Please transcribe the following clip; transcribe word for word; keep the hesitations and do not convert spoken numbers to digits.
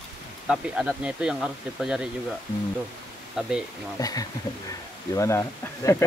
Tapi adatnya itu yang harus dipelajari juga. Hmm. Tuh, tabe maaf. Gimana?